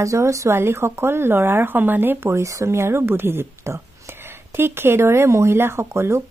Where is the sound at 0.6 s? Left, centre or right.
Right.